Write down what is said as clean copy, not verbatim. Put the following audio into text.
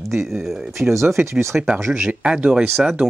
Philosophe est illustré par Jules, j'ai adoré ça. Donc